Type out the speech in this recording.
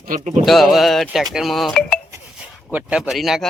તો હવે ટ્રેક્ટરમાં કોટ્ટા ભરી નાખે.